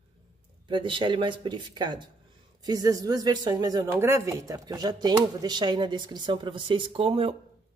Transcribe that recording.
Pra deixar ele mais purificado. Fiz as duas versões, mas eu não gravei, tá? Porque eu já tenho, vou deixar aí na descrição pra vocês como eu